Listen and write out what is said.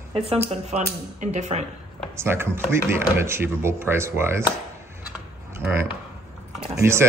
It's something fun and different. It's not completely unachievable price-wise. All right. Yeah. And you said